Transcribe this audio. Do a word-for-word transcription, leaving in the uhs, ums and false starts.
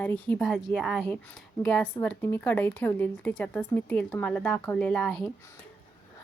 ही भाजी आहे. गॅसवरती मी कढई ठेवलेली, त्याच्यातच मी तेल तुम्हाला दाखवलेलं आहे.